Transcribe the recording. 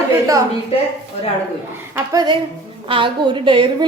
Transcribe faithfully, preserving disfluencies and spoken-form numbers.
കേട്ടോ. കൂടിയിട്ട് ഒരാൾ പോയി. അപ്പൊ ഇത് ആകെ ഒരു ഡയറി.